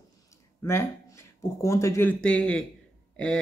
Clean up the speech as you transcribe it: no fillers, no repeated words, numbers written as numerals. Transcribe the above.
né? Por conta de ele ter.